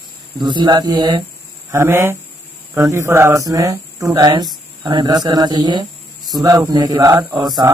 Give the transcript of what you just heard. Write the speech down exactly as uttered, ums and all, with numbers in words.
दूसरी बात यह है, हमें twenty four hours में टू टाइम्स हमें ब्रश करना चाहिए, सुबह उठने के बाद और शाम।